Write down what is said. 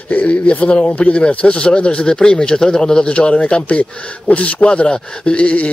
Vi affrontano con un piglio diverso. Adesso sapendo che siete primi, certamente quando andate a giocare nei campi qualsiasi squadra.